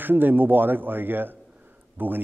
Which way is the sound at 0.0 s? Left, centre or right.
Right.